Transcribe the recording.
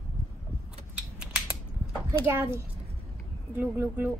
Regardez. Glou, glou, glou.